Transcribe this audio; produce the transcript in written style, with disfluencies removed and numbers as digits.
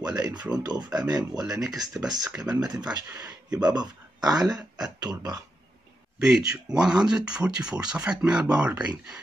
ولا in front of أمام، ولا next بس كمان ما تنفعش، يبقى above أعلى التربة. Page 144، صفحة 144.